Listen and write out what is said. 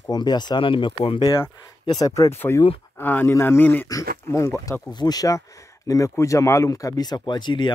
Kuombea sana, nimekuombea. Yes, I prayed for you. Ninaamini Mungu atakuvusha. Nimekuja maalum kabisa kwa ajili ya